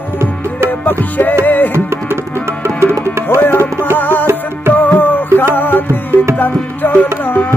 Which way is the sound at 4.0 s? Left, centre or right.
Left.